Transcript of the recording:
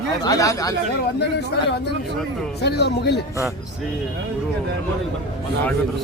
Shri Guru Raghavendra.